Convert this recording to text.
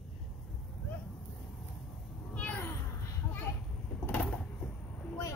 Okay. Wait.